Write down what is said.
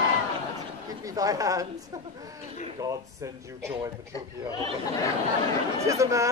Give me thy hand. God send you joy, Petruchio. 'Tis a man.